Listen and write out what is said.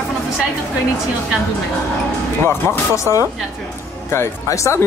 Vanaf de zijkant kun je niet zien wat ik aan het doen ben. Wacht, mag ik het vasthouden? Ja, tuurlijk. Kijk, hij staat nu.